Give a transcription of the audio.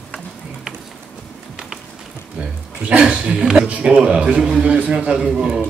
네. 조진웅 씨를 뭐 추겠다. 대중분들이 생각하는 거.